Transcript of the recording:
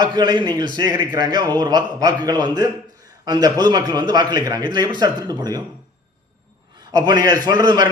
வாக்குகளையும் நீங்கள் சேகரிக்கிறாங்க. ஒவ்வொரு வாக்குகளும் வந்து அந்த பொதுமக்கள் வந்து வாக்களிக்கிறாங்க. இதில் எப்படி சார் திருட்டு முடியும்? அப்போ நீங்கள் சொல்கிறது மாதிரி.